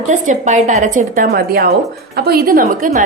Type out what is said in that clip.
അടുത്ത സ്റ്റെപ്പായിട്ട് അരച്ചെടുത്താൽ മതിയാവും. അപ്പോൾ ഇത് നമുക്ക്